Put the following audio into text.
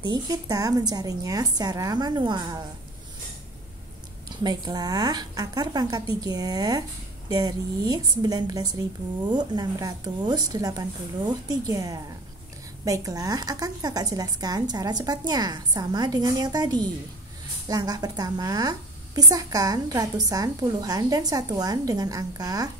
Kita mencarinya secara manual. Baiklah, akar pangkat 3 dari 19.683. Baiklah, akan kakak jelaskan cara cepatnya, sama dengan yang tadi. Langkah pertama, pisahkan ratusan, puluhan, dan satuan dengan angka.